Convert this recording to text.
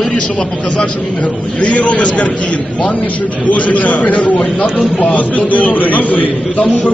Вирішила показати, що він герой. Ти робиш картинку. Пане Шевченко, якщо ви герой на Донбас, до Добре, на терористів, там.